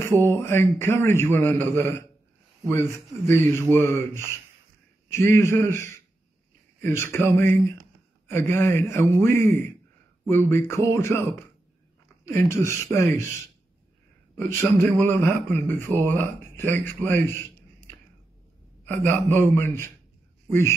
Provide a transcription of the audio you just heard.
Therefore, encourage one another with these words. Jesus is coming again, and we will be caught up into space. But something will have happened before that takes place. At that moment, we